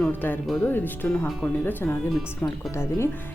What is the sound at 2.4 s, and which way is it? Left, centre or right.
Speech, left.